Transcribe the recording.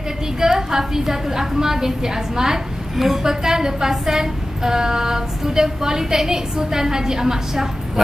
Ketiga, Hafizatul Akmal binti Azman merupakan lepasan student Politeknik Sultan Haji Ahmad Shah.